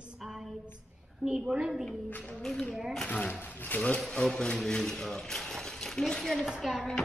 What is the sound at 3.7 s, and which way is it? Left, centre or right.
Speech, left.